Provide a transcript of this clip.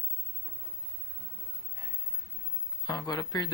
Agora perdeu.